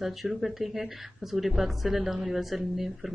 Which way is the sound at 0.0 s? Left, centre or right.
Centre.